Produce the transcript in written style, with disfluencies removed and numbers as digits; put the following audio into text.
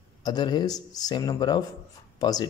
Other has same number of positive.